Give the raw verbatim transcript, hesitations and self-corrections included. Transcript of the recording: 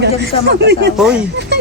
Diyan sa mag-asawa. Hoy!